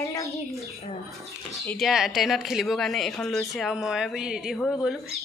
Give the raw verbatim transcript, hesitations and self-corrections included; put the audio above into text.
এতিয়া ট্ৰেইনত খেলিবৰ কাৰণে এইখন লৈছে আৰু মই ৰেডি হৈ গ'লোঁ।